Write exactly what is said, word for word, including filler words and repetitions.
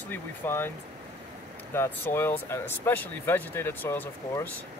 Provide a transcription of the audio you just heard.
We find that soils, and especially vegetated soils of course,